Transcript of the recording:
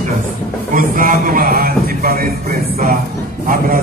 Usavam a arte para expressar a.